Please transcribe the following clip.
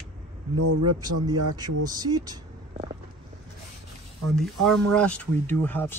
No rips on the actual seat. On the armrest, we do have